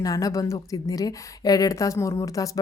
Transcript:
ನಾನು ಬಂದು ಹೋಗ್ತಿದ್ನಿ ರೀ. 2-2 ತಾಸು, 3-3 ತಾಸು.